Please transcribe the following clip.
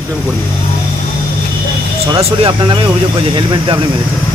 CPM কর্মী। সরাসরি আপনার নামে অভিযোগ করেছে হেলমেট দিয়ে আপনি মেরেছেন।